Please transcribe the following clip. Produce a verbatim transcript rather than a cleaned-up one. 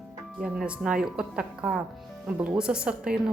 Я не знаю, от така блуза сатинова.